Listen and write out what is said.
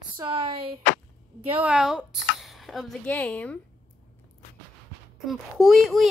I go out of the game, completely